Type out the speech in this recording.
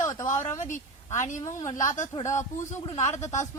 होतं वावरामध्ये आणि मग म्हणलं आता थोडं पूस उघडून अर्धा तास.